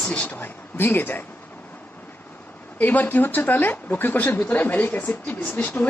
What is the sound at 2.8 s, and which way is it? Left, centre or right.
Speech, left.